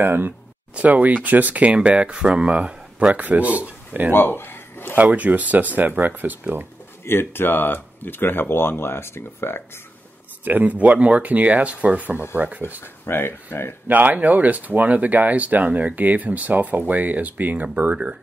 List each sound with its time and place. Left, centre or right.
0.0 s speech: right
4.1 s a sound: left
5.1 s speech: right
7.1 s speech: left
10.4 s speech: right
12.8 s speech: left
13.8 s speech: right